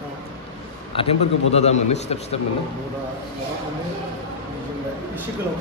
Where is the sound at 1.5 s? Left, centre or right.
Left.